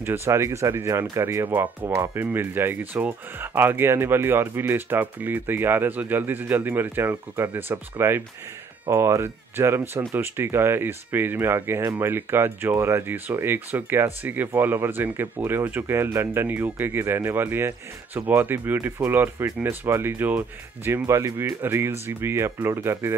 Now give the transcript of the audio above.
जो सारी की सारी जानकारी है वो आपको वहाँ पे मिल जाएगी। सो आगे आने वाली और भी लिस्ट आपके लिए तैयार है। सो जल्दी से जल्दी मेरे चैनल को कर दें सब्सक्राइब। और जर्म संतुष्टि का इस पेज में आगे हैं मलिका जौहरा जी। सो 181 के फॉलोअर्स इनके पूरे हो चुके हैं। लंदन यूके की रहने वाली हैं। सो बहुत ही ब्यूटीफुल और फिटनेस वाली जो जिम वाली भी रील्स भी अपलोड करती रहती।